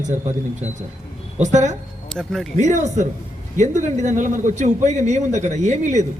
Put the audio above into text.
Sir 10 నిమిషాలు sir వస్తారా? Definitely. మీరే వస్తారు. ఎందుకంటే దానివల్ల మనకు వచ్చే ఉపయోగం ఏముంది అక్కడ? ఏమీ లేదు.